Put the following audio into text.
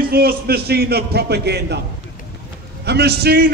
Resource machine of propaganda. A machine.